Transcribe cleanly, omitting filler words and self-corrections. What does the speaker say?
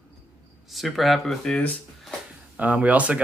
Super happy with these. We also got